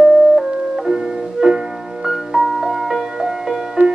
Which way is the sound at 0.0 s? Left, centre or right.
Centre.